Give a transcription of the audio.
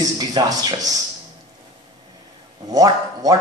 Is disastrous. What